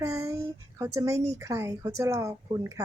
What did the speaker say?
เขาจะไม่มีใคร เขาจะรอคุณค่ะ